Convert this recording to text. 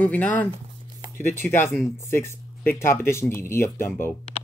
Moving on to the 2006 Bigtop Edition DVD of Dumbo.